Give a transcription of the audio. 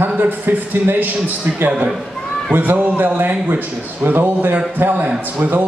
150 nations together, with all their languages, with all their talents, with all